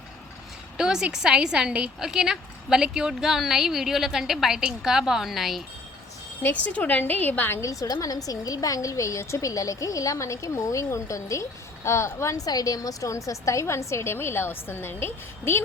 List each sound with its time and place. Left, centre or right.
0.8 s a woman's voice: centre
6.7 s a woman's voice: left
7.6 s a woman's voice: left
8.0 s a woman's voice: left